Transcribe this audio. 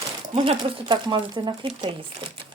Можна просто так мазати на хліб та їсти.